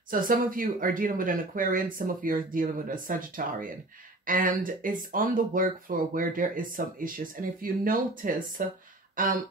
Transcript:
So some of you are dealing with an Aquarian, some of you are dealing with a Sagittarian. And it's on the work floor where there is some issues. And if you notice,